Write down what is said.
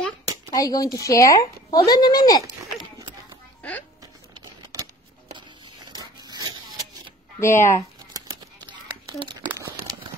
Are you going to share? Hold on a minute. There.